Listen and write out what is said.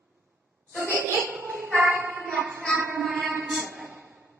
તો કે એકમુખી કારકની વ્યાખ્યા આ પ્રમાણે આપી શકાય.